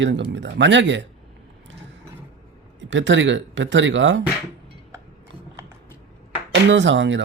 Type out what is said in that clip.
겁니다. 만약에 배터리가 없는 상황이라고.